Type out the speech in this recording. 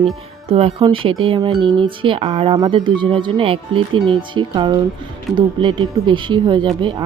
তো এখন সেটাই আমরা নিয়ে নিয়েছি। আর আমাদের দুজনের জন্য এক প্লেটই নিয়েছি, কারণ দু প্লেট একটু বেশি হয়ে যাবে।